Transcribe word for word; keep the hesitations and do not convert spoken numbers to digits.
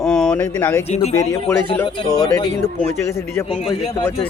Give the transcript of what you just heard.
অনেকদিন আগে কিন্তু বেরিয়ে পড়েছিল। তো অলরেডি কিন্তু পৌঁছে গেছে ডিজে পঙ্কজ, দেখতে পাচ্ছ।